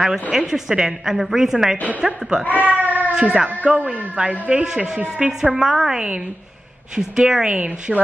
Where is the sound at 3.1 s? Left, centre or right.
Right.